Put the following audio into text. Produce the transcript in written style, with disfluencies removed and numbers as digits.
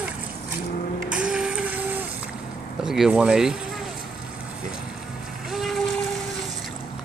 That's a good 180. Yeah.